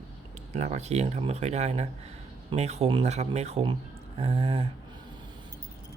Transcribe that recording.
รากผักชียังทำไม่ค่อยได้นะ ไม่คมนะครับ ไม่คม